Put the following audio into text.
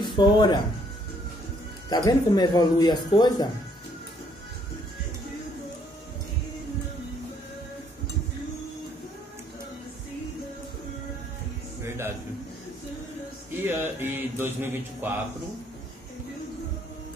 Fora. Tá vendo como evolui as coisas? Verdade. E 2024.